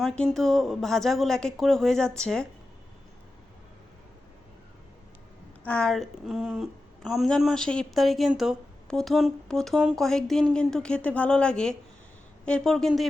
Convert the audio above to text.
আমার কিন্তু ভাজাগুলো এক এক করে হয়ে যাচ্ছে। আর রমজান মাসে ইফতারি কিন্তু প্রথম প্রথম কয়েকদিন কিন্তু খেতে ভালো লাগে, এরপর কিন্তু।